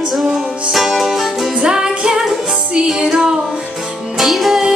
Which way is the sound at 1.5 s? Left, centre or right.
Right.